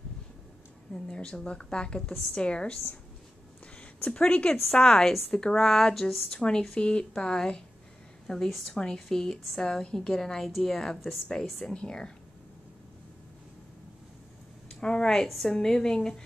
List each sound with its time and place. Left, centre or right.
0.9 s a woman's voice: centre
4.1 s a woman's voice: left; by 6.2 s centre
6.3 s speech: centre
8.5 s speech: centre
8.7 s speech: centre
11.7 s speech: centre
14.7 s speech: centre
15.2 s speech: centre
15.5 s speech: centre